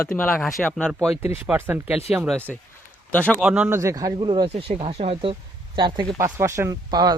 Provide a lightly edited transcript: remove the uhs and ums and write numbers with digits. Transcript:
লতিমালা ঘাসে আপনার 35% ক্যালসিয়াম রয়েছে। দর্শক, অন্যান্য যে ঘাসগুলো রয়েছে সে ঘাসে হয়তো 4 থেকে 5%